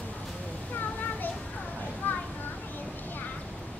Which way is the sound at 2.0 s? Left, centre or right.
Left.